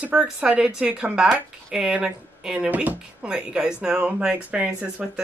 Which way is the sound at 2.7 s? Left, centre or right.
Right.